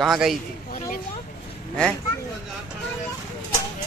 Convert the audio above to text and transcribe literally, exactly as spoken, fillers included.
कहाँ गई थी? हैं?